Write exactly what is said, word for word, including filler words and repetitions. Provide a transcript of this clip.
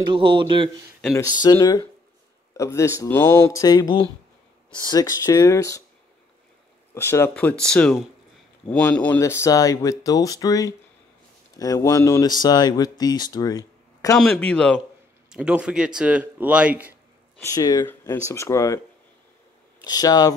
Candle holder in the center of this long table, six chairs. Or should I put two? One on the side with those three, and one on the side with these three. Comment below. And don't forget to like, share, and subscribe. Shah.